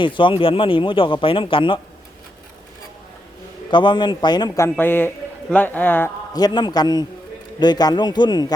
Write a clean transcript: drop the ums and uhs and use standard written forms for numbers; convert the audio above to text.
2 เดือนมานี่หมู่เจ้าก็ไปนำกันเนาะ ก็ว่าแม่นไปนำกันไป เฮ็ดนำกัน โดยการลงทุน